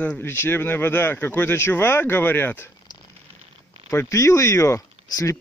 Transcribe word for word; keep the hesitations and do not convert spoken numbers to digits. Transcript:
Лечебная вода. Какой-то чувак, говорят, попил ее, слеп.